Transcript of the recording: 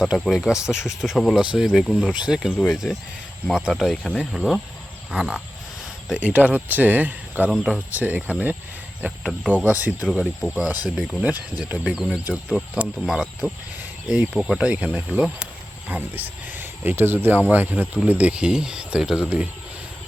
মাথাটা করে গাছটা সুস্থ সবল আছে, বেগুন ধরছে, কিন্তু এই যে মাথাটা এখানে হলো হানা। তো এটার হচ্ছে কারণটা হচ্ছে এখানে একটা ডগা ছিদ্রকারী পোকা আছে বেগুনের, যেটা বেগুনের জন্য অত্যন্ত মারাত্মক। এই পোকাটা এখানে হলো হাম দিছে। এইটা যদি আমরা এখানে তুলে দেখি, তো এটা যদি